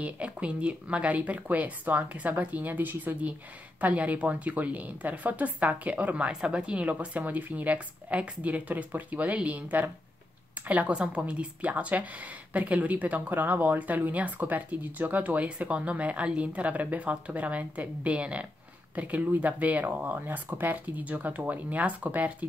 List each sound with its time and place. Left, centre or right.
0.0 s a woman's voice: centre